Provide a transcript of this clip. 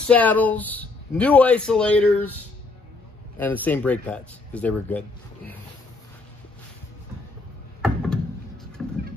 Saddles, new isolators, and the same brake pads because they were good.